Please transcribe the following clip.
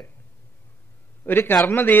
ഒരു കർമ്മ.